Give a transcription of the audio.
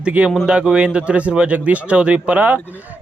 ಮುಂದಾಗುವೆ ಎಂದು ತಿಳಿಸಿರುವ ಜಗದೀಶ್ ಚೌಧರಿ ಪರ.